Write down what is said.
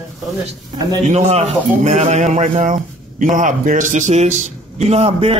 And then you know how mad I am right now? You know how embarrassed this is? You know how embarrassed